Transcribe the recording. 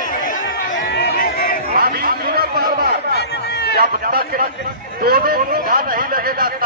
अभी सुनो पहलवान, जब तक दोनों मुंडा नहीं लगेगा।